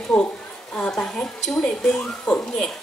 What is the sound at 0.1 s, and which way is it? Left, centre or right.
Speech, left.